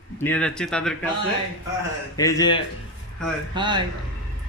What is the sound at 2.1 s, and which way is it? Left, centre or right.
Speech, centre.